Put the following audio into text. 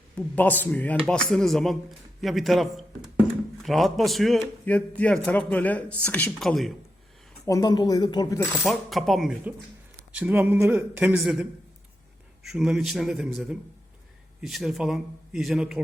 Bu basmıyor. Yani bastığınız zaman ya bir taraf rahat basıyor ya diğer taraf böyle sıkışıp kalıyor. Ondan dolayı da torpido kapağı kapanmıyordu. Şimdi ben bunları temizledim. Şunların içlerini de temizledim. İçleri falan iyicene.